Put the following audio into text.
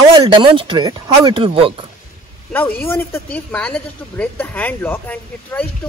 Now I'll demonstrate how it will work. Now even if the thief manages to break the hand lock and he tries to